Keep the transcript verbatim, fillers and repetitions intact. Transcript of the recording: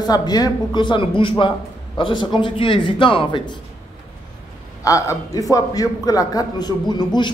Ça bien pour que ça ne bouge pas. Parce que c'est comme si tu es hésitant en fait. Ah, il faut appuyer pour que la carte ne se bouge, ne bouge.